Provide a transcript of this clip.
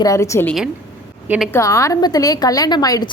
செழியன். எனக்கு ஆரம்பத்திலேயே கல்யாணம் ஆயிடுச்சு.